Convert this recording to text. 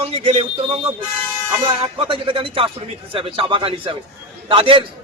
গেলে উত্তরবঙ্গ আমরা এক কথা যেটা জানি চা শ্রমিক হিসাবে, চা বাগান হিসাবে তাদের।